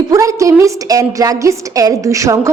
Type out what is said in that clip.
ত্রিপুরার chemist and druggist এর দুই সংঘ।